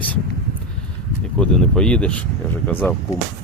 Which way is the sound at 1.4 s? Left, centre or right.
Centre.